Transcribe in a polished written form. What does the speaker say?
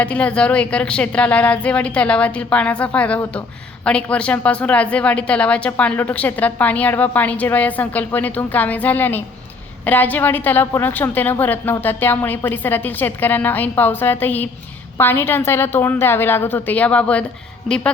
हजारो एकर क्षेत्राला राजेवाडी तलावातील पाण्याचा फायदा होतो. अनेक वर्षांपासून राजेवाडी तलावाच्या पाणलोट क्षेत्रात पाणी अडवा पाणी जिरवा या संकल्पनेतून कामे झाल्याने राजेवाडी तलाव पूर्ण क्षमतेनं भरत नव्हता. त्यामुळे परिसरातील शेतकऱ्यांना ऐन पावसाळ्यातही पाणी टंचाईला तोंड द्यावे लागत होते. याबाबत दीपक.